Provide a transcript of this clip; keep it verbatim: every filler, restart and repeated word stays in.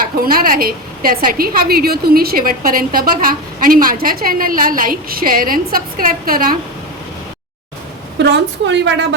दाखवणार आहे. त्यासाठी हा व्हिडिओ तुम्ही शेवटपर्यंत बघा आणि माझ्या चॅनलला like, share and subscribe करा. प्रॉन्स कोळीवाडा.